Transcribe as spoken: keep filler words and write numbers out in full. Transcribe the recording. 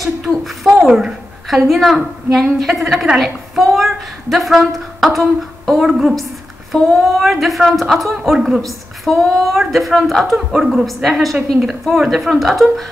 To four، خلينا يعني الحتة تتأكد عليها، four different atom or groups، four different atom or groups، four different atom or groups، زي ما إحنا شايفين كده four different atom.